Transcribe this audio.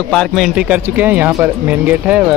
Park में entry कर चुके हैं, यहाँ पर मेन गेट है।